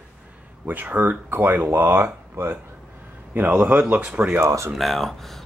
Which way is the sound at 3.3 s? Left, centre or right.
Right.